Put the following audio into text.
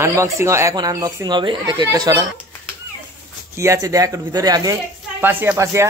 Unboxing, এখন unboxing হবে। এটা কেকটা সরা, কি আছে দেখ ওর ভিতরে আগে। পাশিয়া পাশিয়া।